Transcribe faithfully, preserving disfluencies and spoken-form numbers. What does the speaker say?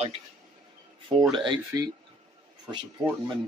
Like four to eight feet for support and.